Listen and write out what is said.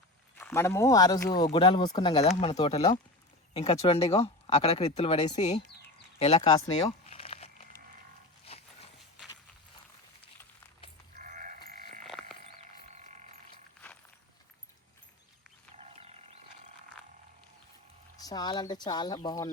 మనము ఆ రోజు గుడాలు పోసుకున్నాం కదా మన తోటలో. ఇంకా చూడండి ఇగో అక్కడక్కడ ఇత్తులు పడేసి ఎలా కాసినాయో. చాలా అంటే చాలా బాగున్నాయి.